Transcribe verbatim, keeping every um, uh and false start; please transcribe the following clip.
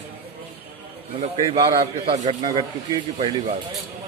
मतलब कई बार आपके साथ घटना घट चुकी है कि पहली बार?